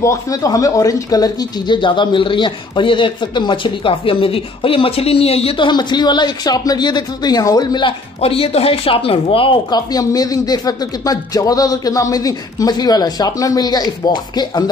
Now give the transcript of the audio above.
Box में तो हमें ऑरेंज कलर की चीजें ज्यादा मिल रही हैं। और ये देख सकते हैं मछली काफी अमेजिंग, और ये मछली नहीं है, ये तो है मछली वाला एक शार्पनर। ये देख सकते हैं यहाँ होल मिला है, और ये तो है शार्पनर। वाह काफी अमेजिंग, देख सकते हो कितना जबरदस्त और कितना अमेजिंग मछली वाला शार्पनर मिल गया इस बॉक्स के अंदर।